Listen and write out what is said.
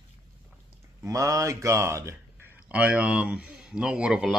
My God. I no word of a lie.